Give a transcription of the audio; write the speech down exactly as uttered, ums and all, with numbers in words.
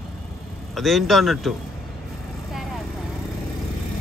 అదేంటో అన్నట్టు.